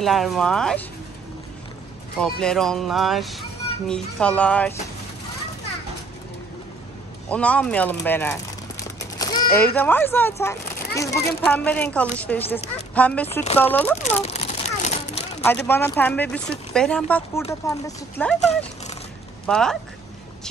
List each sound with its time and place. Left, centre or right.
0.0 s speech: centre
2.1 s speech: centre
7.2 s speech: centre
9.2 s a sound: centre
9.8 s speech: centre
14.2 s a sound: centre
15.4 s speech: centre
17.4 s speech: centre
19.4 s speech: centre